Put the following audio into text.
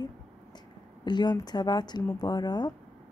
اليوم تابعت المباراة.